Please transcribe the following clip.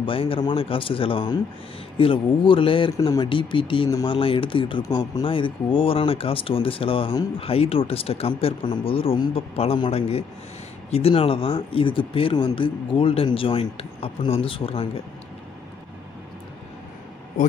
பயங்கரமான காஸ்ட்டு செலவாகும். இதில் ஒவ்வொரு லேயருக்கும் நம்ம டிபிடி இந்த மாதிரிலாம் எடுத்துக்கிட்டு இருக்கோம் அப்படின்னா இதுக்கு ஓவரான காஸ்ட் வந்து செலவாகும். ஹைட்ரோ டெஸ்ட்டை கம்பேர் பண்ணும்போது ரொம்ப பல மடங்கு. இதனால தான் இதுக்கு பேர் வந்து கோல்டன் ஜாயிண்ட் அப்படின்னு வந்து சொல்கிறாங்க.